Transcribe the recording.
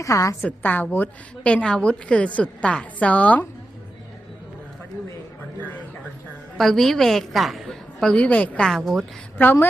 คะสุตตาวุธเป็นอาวุธคือสุตตะสอง ปวิเวกะ ปวิเวกาวุธ เพราะเมื่อ